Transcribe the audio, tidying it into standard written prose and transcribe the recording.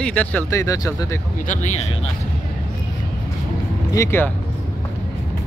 इधर चलते, इधर चलते देखो। इधर नहीं आएगा ना। ये क्या है?